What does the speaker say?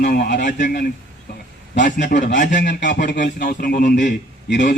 ఆ రాజ్యాంగాన్ని రాసినటువంటి రాజ్యాంగాన్ని కాపాడుకోవాల్సిన అవసరం కూడా ఉంది. ఈ రోజు.